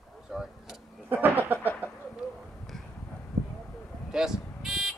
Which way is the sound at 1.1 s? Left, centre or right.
Right.